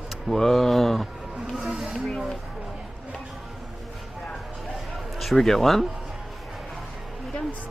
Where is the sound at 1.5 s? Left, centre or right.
Centre.